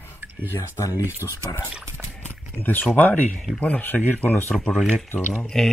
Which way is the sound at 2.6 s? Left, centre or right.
Left.